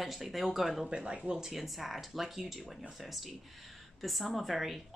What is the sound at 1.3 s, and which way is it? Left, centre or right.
Speech, centre.